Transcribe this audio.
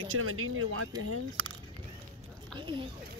Chidima, do you need to wipe your hands?